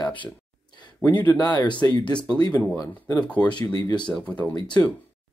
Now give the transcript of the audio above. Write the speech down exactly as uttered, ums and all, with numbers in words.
Option. When you deny or say you disbelieve in one, then of course you leave yourself with only two.